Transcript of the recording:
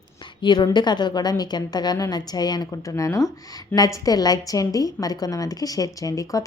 ఈ రెండు కథలు కూడా మీకు ఎంతగానో నచ్చాయి అనుకుంటున్నాను. నచ్చితే లైక్ చేయండి, మరికొంతమందికి షేర్ చేయండి. కొత్త